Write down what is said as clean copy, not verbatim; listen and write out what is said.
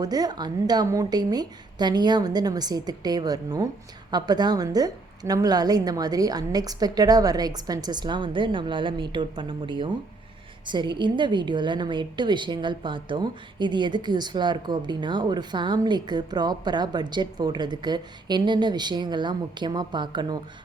அந்த அமௌண்ட்டையுமே தனியாக வந்து நம்ம சேர்த்துக்கிட்டே வரணும். அப்போ தான் வந்து நம்மளால் இந்த மாதிரி அன்எக்ஸ்பெக்டடாக வர்ற எக்ஸ்பென்சஸ்லாம் வந்து நம்மளால் மீட் அவுட் பண்ண முடியும். சரி, இந்த வீடியோவில் நம்ம 8 விஷயங்கள் பார்த்தோம். இது எதுக்கு யூஸ்ஃபுல்லாக இருக்கும் அப்படின்னா, ஒரு ஃபேமிலிக்கு ப்ராப்பராக பட்ஜெட் போடுறதுக்கு என்னென்ன விஷயங்கள்லாம் முக்கியமாக பார்க்கணும்.